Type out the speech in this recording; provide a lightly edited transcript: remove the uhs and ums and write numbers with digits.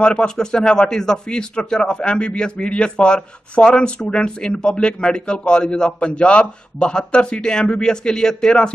हमारे पास क्वेश्चन है, what is the fee structure of MBBS BDS for foreign students in public medical colleges of Punjab. 72 सीटें MBBS के लिए, 13।